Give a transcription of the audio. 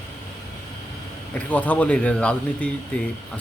একটা কথা বলি, রাজনীতিতে।